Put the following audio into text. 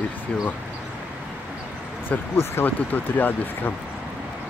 Всего. Церквушка вот тут вот рядышком.